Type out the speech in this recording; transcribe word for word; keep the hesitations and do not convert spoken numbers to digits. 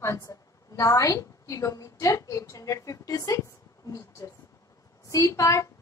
Answer nine kilometre eight hundred fifty six metre. C part.